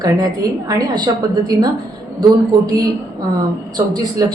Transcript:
करण्यात येईल आणि अशा पद्धतीनं 2 कोटी 34 लक्ष.